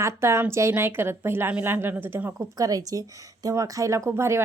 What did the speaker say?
आता आमची आई नाही करत. पहिलं आम्ही लहान लहान होतो तेव्हा खूप करायची, तेव्हा खायला खूप भारी.